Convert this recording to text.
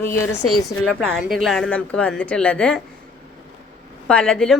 ഈ ഒരു സൈസിലുള്ള പ്ലാന്റുകളാണ് നമുക്ക് വന്നിട്ടുള്ളത്. പലതിലും.